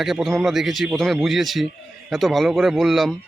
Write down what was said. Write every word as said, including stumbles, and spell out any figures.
প্রথম আমরা দেখেছি, প্রথমে বুঝিয়েছি, এত ভালো করে বললাম।